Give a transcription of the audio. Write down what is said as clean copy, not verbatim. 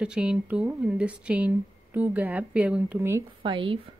Chain 2, in this chain 2 gap we are going to make 5